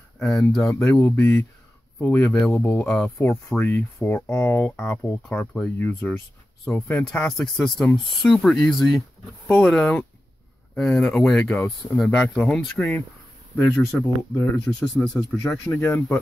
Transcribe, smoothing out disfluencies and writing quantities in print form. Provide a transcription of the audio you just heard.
And they will be fully available for free for all Apple CarPlay users. So fantastic system, super easy. Pull it out and away it goes. And then back to the home screen. There's your system that says projection again. But